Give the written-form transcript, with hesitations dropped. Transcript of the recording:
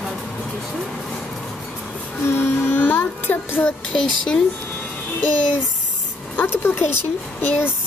Multiplication? Multiplication is.